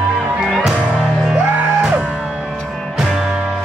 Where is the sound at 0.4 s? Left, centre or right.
Centre.